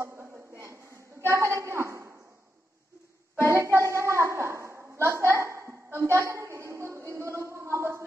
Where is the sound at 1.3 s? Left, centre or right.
Right.